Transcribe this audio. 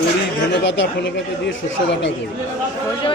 বড়ি, ধনে পাতা ফনে পাতা দিয়ে সর্ষে বাটা করবো। সর্ষে।